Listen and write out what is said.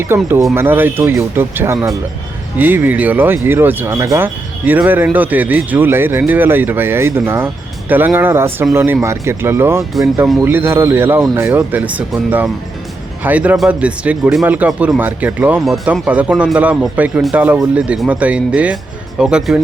Welcome to మన రైతు YouTube channel. ఈ వీడియోలో ఈరోజు అనగా 22వ తేదీ జూలై 2025న తెలంగాణ రాష్ట్రంలోని మార్కెట్లలో క్వింటం ఉల్లి ధరలు ఎలా ఉన్నాయో తెలుసుకుందాం. హైదరాబాద్ డిస్ట్రిక్ట్ గుడిమల్కాపూర్ మార్కెట్లో మొత్తం 1130 క్వింటాల ఉల్లి దిగుమతయింది. ఒక.